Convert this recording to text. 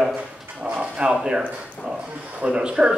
out there for those curves.